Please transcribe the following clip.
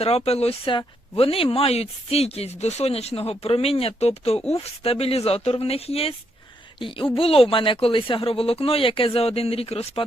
Трапилося. Вони мають стійкість до сонячного проміння, тобто УФ-стабілізатор в них є. Було в мене колись агроволокно, яке за один рік розпадалося.